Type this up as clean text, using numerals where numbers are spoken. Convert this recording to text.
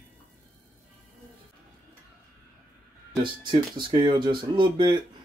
Just tip the scale just a little bit.